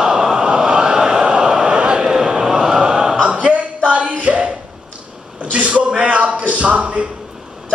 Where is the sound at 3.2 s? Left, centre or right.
Right.